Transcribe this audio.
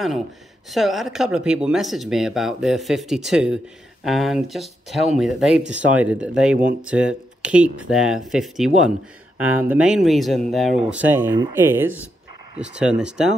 Channel. So I had a couple of people message me about their 52 and just tell me that they've decided that they want to keep their 51. And the main reason they're all saying is, just turn this down.